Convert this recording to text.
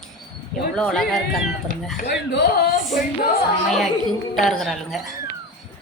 எவ்வளோ அழகாக இருக்காங்க பாருங்க. செம்மையாக க்யூட்டாக இருக்கிறாளுங்க.